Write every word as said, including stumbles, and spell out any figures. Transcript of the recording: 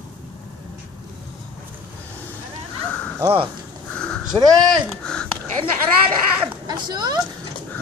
آه شيرين، عندنا ارانب. أشوف.